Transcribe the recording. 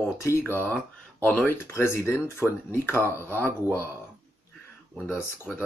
Ortega erneut Präsident von Nicaragua. Und das